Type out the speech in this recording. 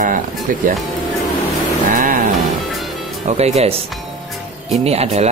Klik ya. Nah, oke guys, ini adalah.